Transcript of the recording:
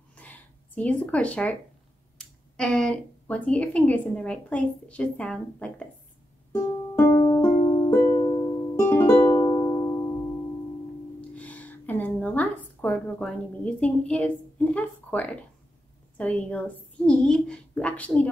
So use the chord chart, and once you get your fingers in the right place, it should sound like this. And then the last chord we're going to be using is an F chord. So you'll see you actually don't